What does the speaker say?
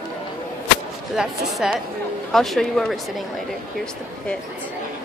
So that's the set. I'll show you where we're sitting later. Here's the pit.